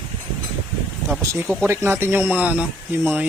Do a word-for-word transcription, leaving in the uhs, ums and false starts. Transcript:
Tapos i-correct natin yung mga ano, yung mga.